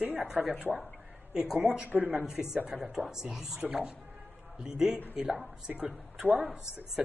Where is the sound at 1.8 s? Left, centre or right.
Right.